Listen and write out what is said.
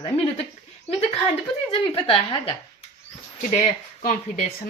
Mi te khan de pati je mi pata ha ga. Ki de confidence.